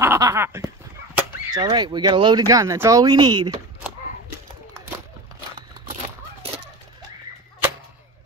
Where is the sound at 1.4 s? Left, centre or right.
Centre.